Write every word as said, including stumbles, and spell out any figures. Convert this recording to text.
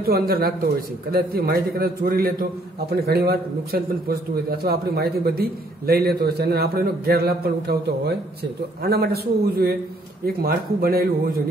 તો અંદર નાખતો હોય છે. કદાચ તે માહિતી કદાચ ચોરી લેતો આપણને ઘણીવાર નુકસાન પણ પહોંચતું હોય છે અથવા આપણી માહિતી બધી લઈ લેતો હોય છે અને આપણે એનો ગેરલાભ પણ ઉઠાવતો હોય છે. તો આના માટે શું હોવું જોઈએ? એક માળખું બનાવેલું હોવું જોઈએ.